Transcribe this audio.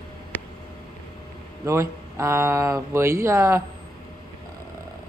Rồi, với.